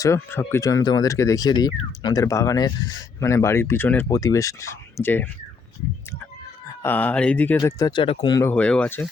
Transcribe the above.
সব কিছু আমি তোমাদেরকে দেখিয়ে দিই আমাদের বাগানের, মানে বাড়ির পিছনের প্রতিবেশ যে। আর এইদিকে দেখতে পাচ্ছ একটা কুমড়ো হয়েও আছে।